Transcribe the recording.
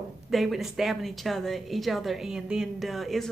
They went stabbing each other, and then the